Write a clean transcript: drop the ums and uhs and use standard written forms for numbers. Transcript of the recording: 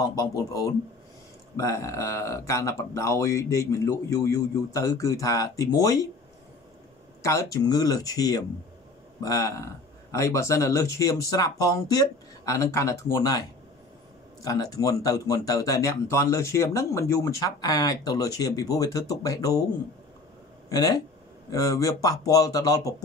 បងប្អូនបាទ កាលណាបដោយដេកមិនលក់យូរយូរយូរទៅ គឺថាទី1 កើតជំងឺលើសឈាម បាទ ហើយបើសិនតែលើសឈាមស្រាប់ផងទៀត អានឹងកាន់តែធ្ងន់ហើយ កាន់តែធ្ងន់ទៅធ្ងន់ទៅ។ តែអ្នកមិនទាន់លើសឈាមហ្នឹង មិនយូរមិនឆាប់អាចទៅលើឈាម ពីព្រោះវាធ្វើទុកបេះដូង ឃើញទេ? វាប៉ះពាល់ទៅដល់ប្រ